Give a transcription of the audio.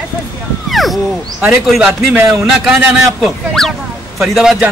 ओ अरे कोई बात नहीं, मैं हूँ ना। कहाँ जाना है आपको? फरीदाबाद। फरीदाबाद जाना।